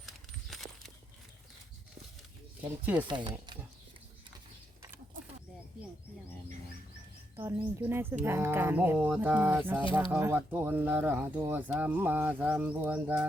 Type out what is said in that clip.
เขียนชื่อใส่ แดดเปรี้ยงเปรี้ยง ตอนนี้อยู่ในสถานการณ์ นะโม แบบ ตัสสะ มืดๆเนาะพี่น้องเนาะ ภะคะวะโตอะระหะโตสัมมาสัมพุทธัส